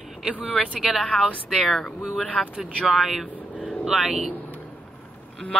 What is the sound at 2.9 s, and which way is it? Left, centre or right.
Speech, centre.